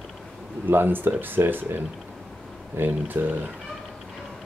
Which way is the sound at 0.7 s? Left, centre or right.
Right.